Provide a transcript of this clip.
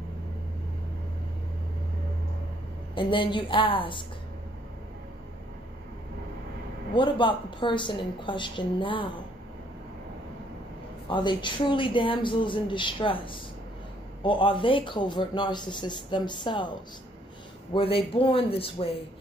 And then you ask, what about the person in question now? Are they truly damsels in distress? Or are they covert narcissists themselves? Were they born this way?